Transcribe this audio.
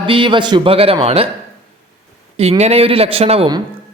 അതീവ ശുഭകരമാണ്. ഇങ്ങനെയൊരു ലക്ഷണവും.